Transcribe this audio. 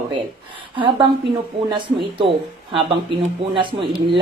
Habang pinupunas mo ito, habang pinupunas mo,